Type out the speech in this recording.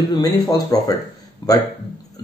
There will be many false prophets, but